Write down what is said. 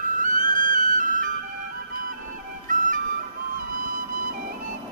(no speech)